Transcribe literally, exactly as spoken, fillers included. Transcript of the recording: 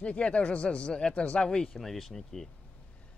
Вишняки — это уже за, это Завыхина Вишняки.